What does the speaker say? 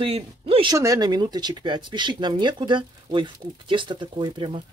Ну, еще, наверное, минуточек 5. Спешить нам некуда. Ой, тесто такое прямо.